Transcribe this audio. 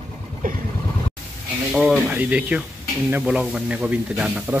और भाई देखियो, इनने ब्लॉग बनने को भी इंतजार ना करो।